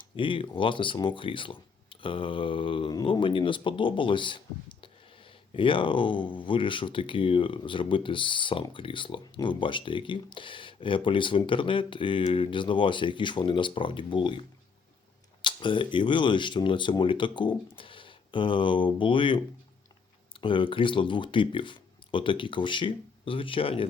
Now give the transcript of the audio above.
І, власне, само крісло. Ну, мені не сподобалось. Я вирішив таки зробити сам крісло. Ну, ви бачите, які. Я поліз в інтернет і дізнавався, які ж вони насправді були. І виявилося, що на цьому літаку були крісла двох типів. Отакі ковші звичайні.